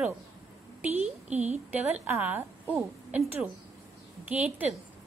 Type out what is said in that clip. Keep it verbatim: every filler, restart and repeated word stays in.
T E R R O, interrogative.